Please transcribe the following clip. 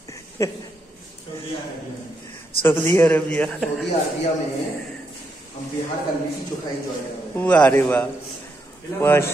Saudi Arabia. Saudi Arabia में हम बिहार का लिट्टी चोखा एंजॉय कर रहे हैं। वाह रे वाह।